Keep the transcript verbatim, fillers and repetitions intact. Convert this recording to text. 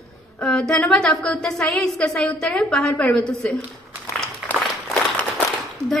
धन्यवाद, आपका उत्तर सही है। इसका सही उत्तर है पहाड़ पर्वतों से।